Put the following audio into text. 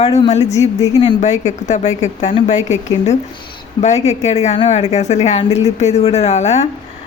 వాడు మళ్ళీ జీప్ దిగి నేను బైక్ ఎక్కుతా బైక్ ఎక్కుతా అని బైక్ ఎక్కిండు. బైక్ ఎక్కాడు కానీ వాడికి అసలు హ్యాండిల్ తిప్పేది కూడా రాలా.